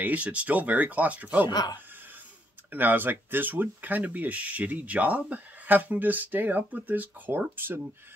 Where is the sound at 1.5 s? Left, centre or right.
Left.